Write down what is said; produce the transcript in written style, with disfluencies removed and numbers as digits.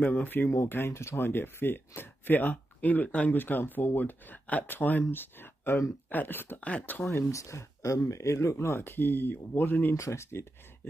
Him a few more games to try and get fitter. He looked dangerous going forward at times. At times, it looked like he wasn't interested.